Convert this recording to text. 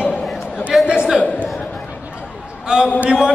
Okay, tester. P1.